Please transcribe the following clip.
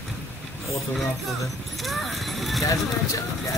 Ortadan atladı. Geldiler canım.